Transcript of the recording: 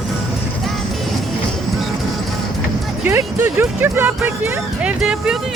Göktuğ cuf cuf yap bakayım. Evde yapıyordun.